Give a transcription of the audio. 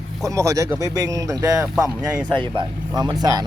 คนบ่เข้าใจก็ไปเบ่งตั้งแต่ปั๊มใหญ่ใส่บาดว่ามันช้า